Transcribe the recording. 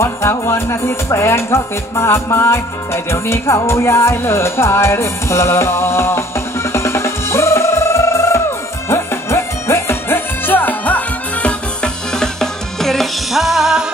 วันเสาร์วันอาทิตย์แฟนเขาติดมากมายแต่เดี๋ยวนี้เขาย้ายเลิกขายริมคลอง เฮ้เฮ้เฮ้เฮ้จ้าฮะ ที่ริมทาง